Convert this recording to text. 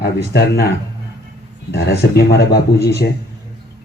આ વિસ્તારના ધારાસભ્ય મારા બાપુજી છે.